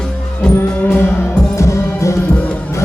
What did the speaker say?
โอ้